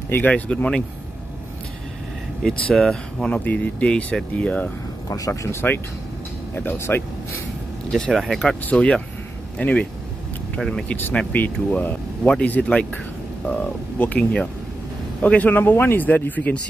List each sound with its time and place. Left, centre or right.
0.1 s speech: centre
2.4 s speech: centre
3.3 s speech: centre
5.1 s speech: left
6.5 s speech: left
7.9 s speech: centre
11.1 s speech: centre